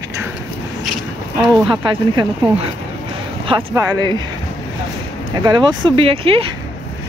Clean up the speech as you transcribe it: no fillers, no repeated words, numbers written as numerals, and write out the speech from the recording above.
Ó o rapaz brincando com o Rottweiler. Agora eu vou subir aqui.